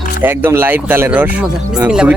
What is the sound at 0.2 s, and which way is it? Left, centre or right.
Speech, centre.